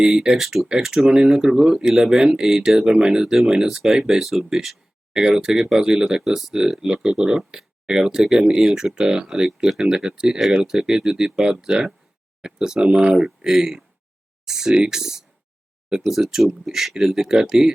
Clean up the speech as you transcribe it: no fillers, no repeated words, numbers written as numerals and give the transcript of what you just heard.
এই x2 মানে নির্ণয় করবো 11, এইটা এবার মাইনাস দেবো, -5 বাই 24। 11 থেকে 5 গেলে থাকতেছে, লক্ষ্য করো 11 থেকে আমি এই অংশটা আর একটু এখানে দেখাচ্ছি, 11 থেকে যদি 5 যায় থাকতেছে আমার এই 6, থাকতেছে 24, এটা যদি কাটি।